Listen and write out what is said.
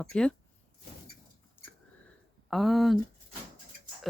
A.